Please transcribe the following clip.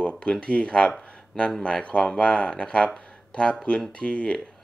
พื้นที่ครับ นั่นหมายความว่านะครับ ถ้าพื้นที่